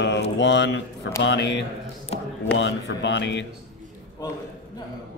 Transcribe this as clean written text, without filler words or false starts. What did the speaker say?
One for Bonnie, one for Bonnie.